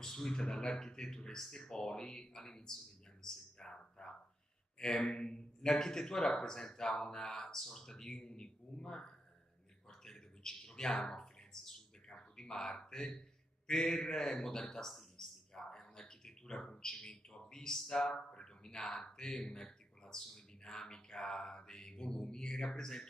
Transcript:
Costruita dall'architetto Oreste Poli all'inizio degli anni 70. L'architettura rappresenta una sorta di unicum nel quartiere dove ci troviamo, a Firenze Sud e Campo di Marte, per modalità stilistica. È un'architettura con cemento a vista predominante, un'articolazione dinamica dei volumi e rappresenta